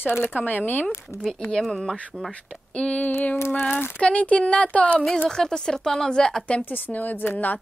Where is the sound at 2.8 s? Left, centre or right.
Left.